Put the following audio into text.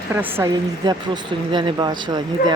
Краса, я ніде просто ніде не бачила, ніде.